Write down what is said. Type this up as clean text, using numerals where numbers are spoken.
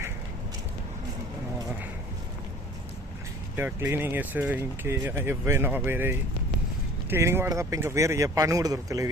ఇక క్లీనింగ్ చేస్తే ఇంకే ఏవైనా వేరే క్లీనింగ్ వాడు తప్ప ఇంకా వేరే ఏ పని కూడా దొరుకుతలేవు.